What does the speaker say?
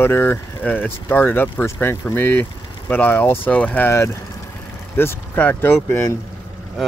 Motor. It started up first crank for me, but I also had this cracked open.